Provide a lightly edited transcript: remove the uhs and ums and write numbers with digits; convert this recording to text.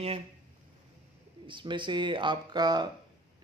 है। इसमें से आपका।